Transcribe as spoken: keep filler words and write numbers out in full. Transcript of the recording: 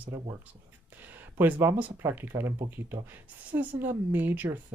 That it works with. Pues vamos a practicar un poquito. This isn't a major thing.